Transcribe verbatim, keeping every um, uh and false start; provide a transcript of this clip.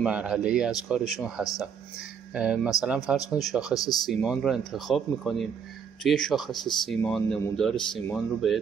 مرحله ای از کارشون هستن. مثلا فرض کنید شاخص سیمان رو انتخاب می‌کنیم. توی شاخص سیمان نمودار سیمان رو.